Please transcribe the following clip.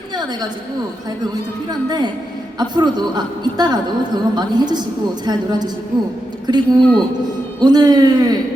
돼가지고 다이브 응원이 더 필요한데 앞으로도 이따가도 더 응원 많이 해주시고 잘 놀아주시고 그리고 오늘.